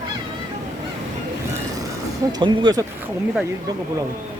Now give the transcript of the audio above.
전국에서 다 옵니다. 이런 거 보려고.